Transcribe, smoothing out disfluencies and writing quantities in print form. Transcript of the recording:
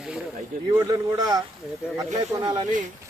ఈ వడ్లను కూడా అట్లే కొనాలని.